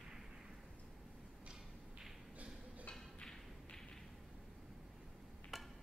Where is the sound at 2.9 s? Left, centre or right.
Centre.